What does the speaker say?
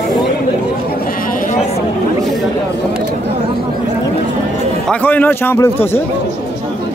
Ако ино чанд пул гуфтосед?